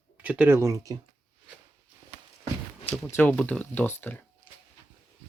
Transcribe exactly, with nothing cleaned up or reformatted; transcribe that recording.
Чотири луньки. Цього, цього буде досталь.